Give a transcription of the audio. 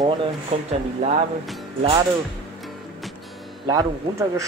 Vorne kommt dann die Ladung runtergeschoben.